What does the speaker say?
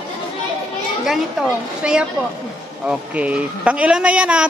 Ganito, saya po. Okay. Pang ilan na yan, ate?